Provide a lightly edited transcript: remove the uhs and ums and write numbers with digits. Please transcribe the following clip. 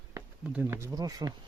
Будинок з брусу.